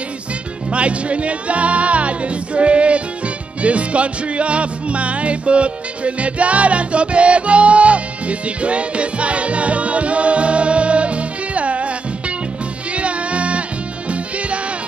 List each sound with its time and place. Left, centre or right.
0.7 s speech: right
3.6 s music: right
12.9 s music: right